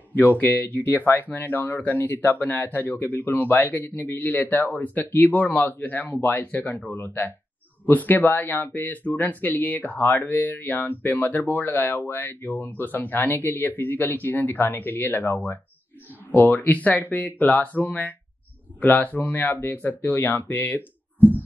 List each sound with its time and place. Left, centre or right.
0.2 s speech: left